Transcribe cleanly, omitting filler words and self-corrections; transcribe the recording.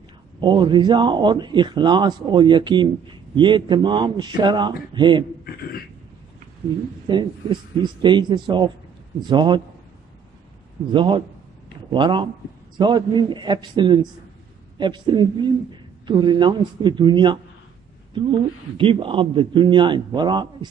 और रिजा और इखलास और यकीन, ये तमाम शरा है। These stages of Zuhd, Wara. Zuhd means abstinence. Abstinence means to renounce the dunya, to give up the dunya, and wara.